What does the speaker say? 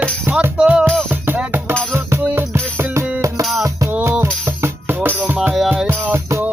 ক্ষত একবারও তুই দেখলি না তো, তোর মায়ায়।